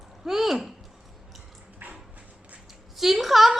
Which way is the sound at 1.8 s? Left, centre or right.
Right.